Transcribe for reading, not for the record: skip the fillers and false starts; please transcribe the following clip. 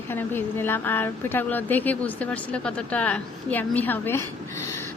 এখানে ভেজে নিলাম। আর পিঠাগুলো দেখে বুঝতে পারছিল কতটা ইয়াম্মি হবে।